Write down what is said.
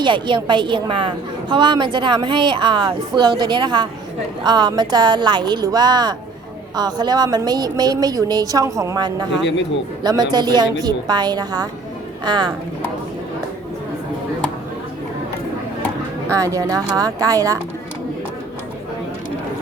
อย่าเอียงไปเอียงมา เพราะว่ามันจะทำให้เฟืองตัวนี้นะคะ มันจะไหลหรือว่า เขาเรียกว่ามันไม่อยู่ในช่องของมันนะคะ เรียงไม่ถูก แล้วมันจะเรียงผิดไปนะคะ เดี๋ยวนะคะ ใกล้ละ